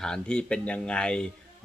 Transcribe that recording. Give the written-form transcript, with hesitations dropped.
ถานที่เป็นยังไง